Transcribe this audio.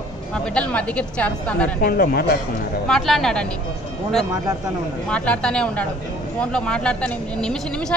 మా బిడ్డలు మా దగ్గరికి చేరుస్తున్నారండి. ఫోన్లో మాట్లాడుతున్నారా? మాట్లాడినాడండి, మాట్లాడుతూనే ఉన్నాడు. ఫోన్లో మాట్లాడుతానే నిమిష నిమిషానికి.